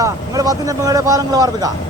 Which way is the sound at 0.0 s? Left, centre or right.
Centre.